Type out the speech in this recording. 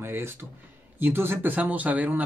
Esto. Y entonces empezamos a ver una